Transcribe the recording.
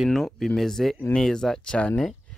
Ibintu bimeze neza cyane.